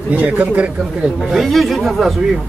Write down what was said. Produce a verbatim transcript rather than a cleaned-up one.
Ні, ні, конкретно. Конкретно. Відійдіть чуть назад, щоб їх.